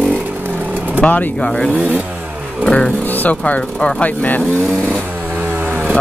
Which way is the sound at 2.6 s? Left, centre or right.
Centre.